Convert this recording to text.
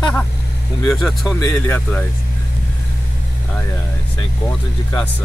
O meu eu já tomei ali atrás. Ai, ai, sem contraindicação.